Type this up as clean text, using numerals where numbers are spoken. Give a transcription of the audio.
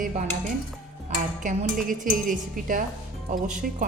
বানাবেন। আর কেমন লেগেছে এই রেসিপিটা অবশ্যই।